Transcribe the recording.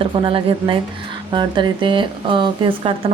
तर कोणाला घेत नाहीत. तर इथे केस काढताना.